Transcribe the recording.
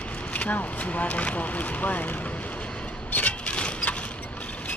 I don't see why they throw these away.